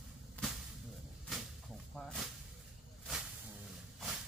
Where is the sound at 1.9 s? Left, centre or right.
Centre.